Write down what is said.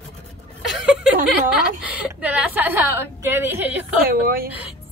De la zanahoria. ¿Qué dije yo? Cebolla.